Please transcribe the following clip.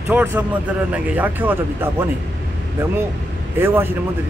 졸 성분 들어있는 게 약효가 좀 있다 보니 너무 애호하시는 분들이.